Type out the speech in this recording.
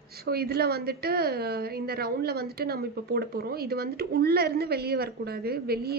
So இதில் வந்துட்டு இந்த ரவுண்டில் வந்துட்டு நம்ம இப்போ போட போகிறோம். இது வந்துட்டு உள்ளே இருந்து வெளியே வரக்கூடாது, வெளியே.